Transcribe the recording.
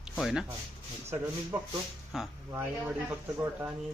होय ना? हा, म्हणजे सगळं मीच बघतो. आई वडील फक्त गोठा आणि.